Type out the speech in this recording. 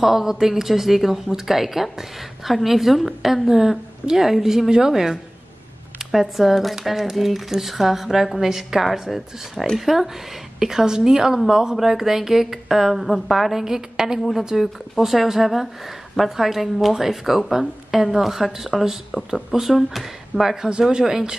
Al wat dingetjes die ik nog moet kijken. Dat ga ik nu even doen. En ja, jullie zien me zo weer. Met dat pennen die ik dus ga gebruiken om deze kaarten te schrijven. Ik ga ze niet allemaal gebruiken, denk ik. Een paar, denk ik. En ik moet natuurlijk postzegels hebben. Maar dat ga ik denk ik morgen even kopen. En dan ga ik dus alles op de post doen. Maar ik ga sowieso eentje